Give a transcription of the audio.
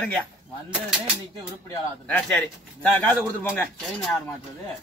வந்ததுல இன்னைக்கு உருப்படியா. சரி, காசை கொடுத்துட்டு போங்க. செயின் யார் மாட்டுறது?